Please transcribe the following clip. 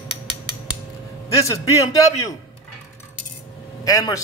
This is BMW and Mercedes.